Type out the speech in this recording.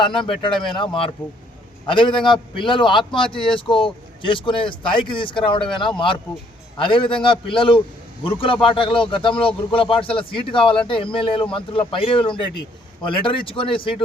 అన్నం పెట్టడమేనా మార్పు? అదేవిధంగా పిల్లలు ఆత్మహత్య చేసుకునే స్థాయికి తీసుకురావడమేనా మార్పు? అదేవిధంగా పిల్లలు గురుకుల పాఠశాలలో గతంలో గురుకుల పాఠశాల సీటు కావాలంటే ఎమ్మెల్యేలు మంత్రుల పైరవీలు ఉండేటి, ఓ లెటర్ ఇచ్చుకొని సీటు.